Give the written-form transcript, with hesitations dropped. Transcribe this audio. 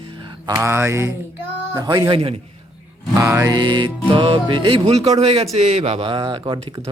আয়, না হয়নি হয়নি হয়নি। আয় তবে, এই ভুল কর হয়ে গেছে বাবা, কর ঠিক।